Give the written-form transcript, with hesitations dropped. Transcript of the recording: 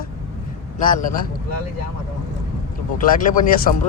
नाही आणलं ना? भूक लागली जाम आता मला. भूक लागले पण या समृद्ध.